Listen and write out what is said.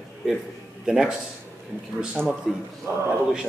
If the next, can you sum up the evolution?